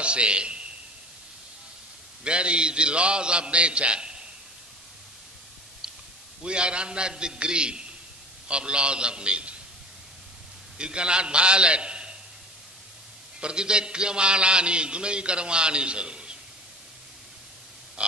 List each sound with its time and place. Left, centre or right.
0.0 s a man's voice: right
2.2 s a man's voice: right
6.4 s a man's voice: right
10.8 s a man's voice: right
13.4 s a man's voice: right